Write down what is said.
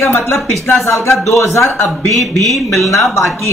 का मतलब पिछला साल का 2000 अभी भी मिलना बाकी।